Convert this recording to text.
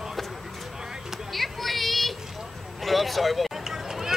Here, 40. No, I'm sorry. What?